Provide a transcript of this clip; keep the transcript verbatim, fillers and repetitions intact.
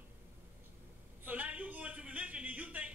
So now you go into religion and you think